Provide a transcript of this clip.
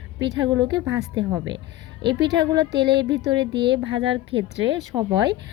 পিঠাগুলোকে ভাজতে হবে। এই পিঠাগুলো তেলের ভিতরে দিয়ে ভাজার ক্ষেত্রে সময়।